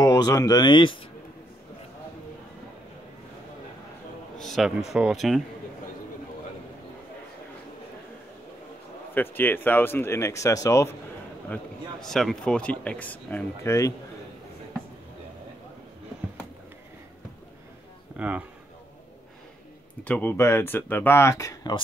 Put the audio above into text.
Doors underneath. 740. 58,000 in excess of 740 XMK. Double beds at the back, or